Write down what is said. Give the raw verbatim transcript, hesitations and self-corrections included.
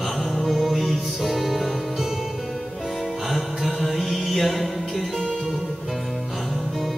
青い空と赤いやけとあの。